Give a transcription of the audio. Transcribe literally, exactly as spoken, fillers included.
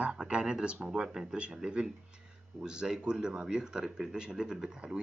بعد كده هندرس موضوع ال penetration level، وازاي كل ما بيكتر ال penetration level بتاع ال.